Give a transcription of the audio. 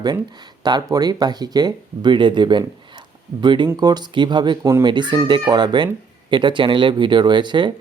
তারপরেই পাখিকে ব্রিডে দেবেন। ব্রিডিং কোর্স কীভাবে কোন মেডিসিন দিয়ে করাবেন এটা চ্যানেলে ভিডিও রয়েছে।